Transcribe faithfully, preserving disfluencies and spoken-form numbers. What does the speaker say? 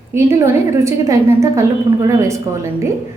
ఇందులోనే రుచికి తగినంత కల్లుప్పును కూడా వేసుకోవాలండి.